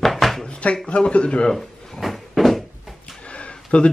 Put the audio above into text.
So let's take a look at the drone. So the